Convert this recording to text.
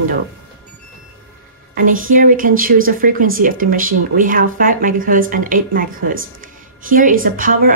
And here we can choose the frequency of the machine. We have 5 MHz and 8 MHz. Here is the power.